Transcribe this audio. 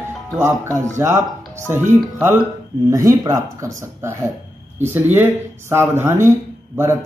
तो आपका जाप सही फल नहीं प्राप्त कर सकता है। इसलिए सावधानी बरत।